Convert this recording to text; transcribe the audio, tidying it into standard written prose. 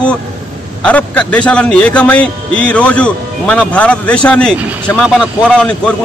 Arab దేశాలన్నీ ఏకమై ఈ రోజు మన భారతదేశాన్ని క్షమాపణ కోరాలని కోరుకుంటున్నాం.